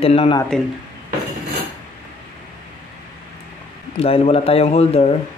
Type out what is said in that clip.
Lang natin. Dahil wala tayong holder.